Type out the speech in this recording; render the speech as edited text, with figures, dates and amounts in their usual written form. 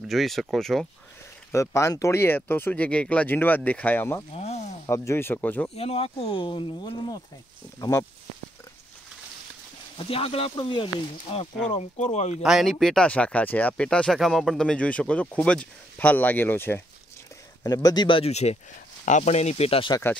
જોઈ શકો છો. હવે પાન તોડીએ તો શું છે કે એકલા ઝીંડવા જ દેખાય આમાં. આપ જોઈ શકો છો. એનું આખું ઓલું ન થાય આમાં. હજી આગળ આપણે વ્યા જઈએ. આ કોરો કોરો આવી જાય. આ એની પેટા શાખા છે. આ પેટા શાખામાં પણ તમે જોઈ શકો છો ખૂબ જ ફાલ લાગેલો છે અને બધી બાજુ છે. આ પણ એની પેટા શાખા છે.